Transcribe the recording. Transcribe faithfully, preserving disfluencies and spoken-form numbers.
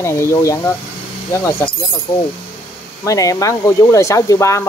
Này thì vô dạng đó, rất là sạch, rất là khô. Máy này em bán cô chú là sáu triệu ba.